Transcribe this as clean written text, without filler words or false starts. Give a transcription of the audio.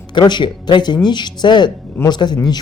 Коротше, третя ніч — це, можна сказати, ніч.